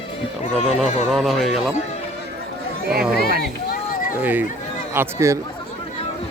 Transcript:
আমরা রওনা হয়ে গেলাম। এই আজকের।